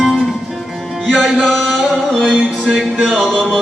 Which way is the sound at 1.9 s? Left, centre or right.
Centre.